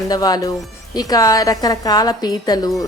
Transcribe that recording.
కందవాలు, ఇక రకరకాల పీతలు.